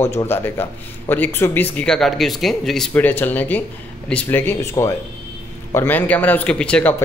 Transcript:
बहुत जोरदार रहेगा। और 120 गीगाहर्ट्ज़ की उसकी जो स्पीड है चलने की डिस्प्ले की उसको है। और मेन कैमरा उसके पीछे का।